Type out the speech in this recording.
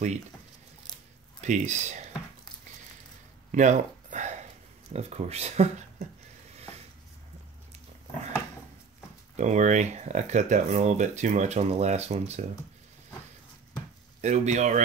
Complete piece. Now, of course, don't worry, I cut that one a little bit too much on the last one, so it'll be all right.